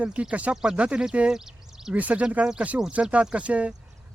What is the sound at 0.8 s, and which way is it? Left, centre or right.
Speech, right.